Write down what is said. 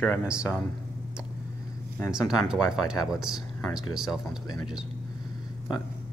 Sure I missed some. And sometimes Wi-Fi tablets aren't as good as cell phones with images. But